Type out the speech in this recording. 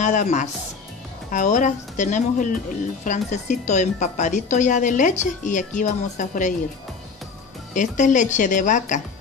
Nada más. Ahora tenemos el francesito empapadito ya de leche y aquí vamos a freír. Esta es leche de vaca.